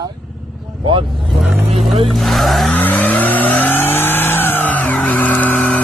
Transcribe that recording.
5, 3.